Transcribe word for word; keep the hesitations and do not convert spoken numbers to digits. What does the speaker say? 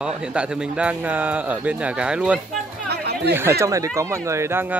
Đó, hiện tại thì mình đang ở bên nhà gái luôn. Thì ở trong này thì có mọi người đang.